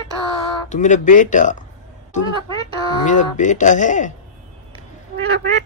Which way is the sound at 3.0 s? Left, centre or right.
Left.